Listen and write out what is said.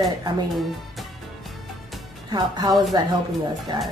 I mean, how is that helping us, guys?